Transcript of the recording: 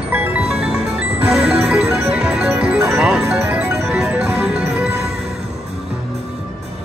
Come on.